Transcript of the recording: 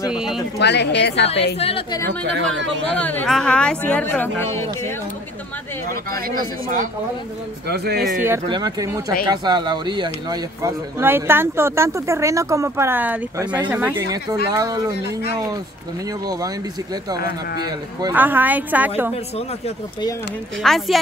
Sí. ¿Cuál es esa, Pey? Eso es lo que queríamos ir con Boba. Ajá, es cierto. Un poquito más de... Entonces, el problema es que hay muchas casas a la orilla y no hay espacio. No hay tanto terreno como para dispersarse más. Que en estos lados los niños o van en bicicleta o van a pie a la escuela. Ajá, exacto. Hay personas que atropellan a gente. Ah, sí.